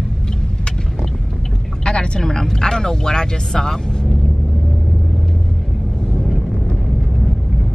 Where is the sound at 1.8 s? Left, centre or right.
Left.